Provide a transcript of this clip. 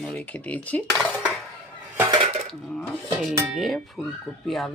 রেখে দিয়েছি। এই যে ফুলকপি আলু।